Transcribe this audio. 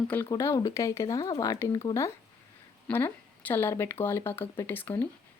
ముక్కలు కూడా ఉడికాయి కదా, వాటిని కూడా మనం చల్లారబెట్టుకోవాలి పక్కకు పెట్టేసుకొని.